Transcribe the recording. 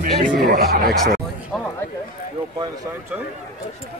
Excellent. Oh, okay. You all playing the same team?